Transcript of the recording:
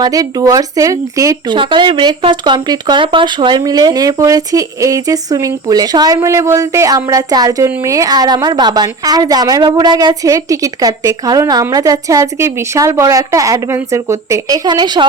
আমাদের ডুয়ার্সের ডে 2। সকালের ব্রেকফাস্ট কমপ্লিট করার পর সবাই মিলে নেমে পড়েছি এই যে সুইমিং পুলে। সবাই মিলে বলতে আমরা চারজন মেয়ে আর আমার বাবান, আর জামাইবাবুরা গেছে টিকিট কাটতে, কারণ আমরা যাচ্ছি আজকে বিশাল বড় একটা অ্যাডভেঞ্চার করতে। এখানে।